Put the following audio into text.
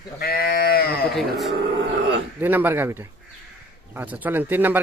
তো ঠিক আছে, 2 নাম্বার গাভিটা। আচ্ছা চলেন 3 নাম্বার।